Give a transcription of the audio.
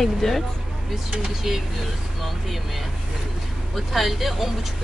Gidiyoruz? Biz şimdi şeye gidiyoruz, mantı yemeye. Otelde 10.30.